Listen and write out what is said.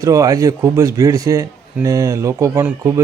મિત્રો, આજે ખૂબ જ ભીડ છે અને લોકો પણ ખૂબ.